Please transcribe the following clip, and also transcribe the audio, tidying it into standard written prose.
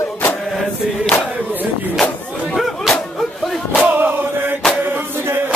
कैसी है उसकी।